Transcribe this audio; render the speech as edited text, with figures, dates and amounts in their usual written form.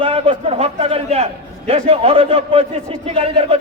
আগস্টের হত্যাকারীদের, দেশে অরাজক পরিস্থিতি সৃষ্টিকারীদের।